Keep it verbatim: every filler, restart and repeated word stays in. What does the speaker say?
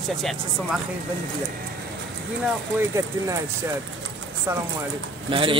تيعطي سمعه خايبة للبلاد. بغينا أخويا قاد لنا هاد الشيء هذا. السلام عليكم. مع.